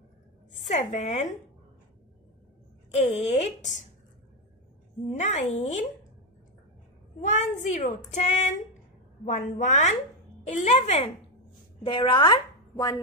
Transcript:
7, 8, 9, 1 0 10, 1 1 11. There are 1